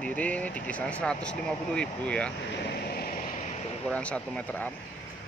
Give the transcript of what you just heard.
Sendiri ini di kisaran 150.000 ya, teman-teman. Untuk ukuran 1 meter up.